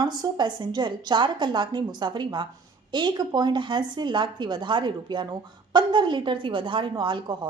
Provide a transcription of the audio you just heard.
300 passenger 4 કલાકની મુસાફરીમાં 1.80 લાખથી વધારે રૂપિયાનો 15 લીટરથી વધારેનો આલ્કોહોલ.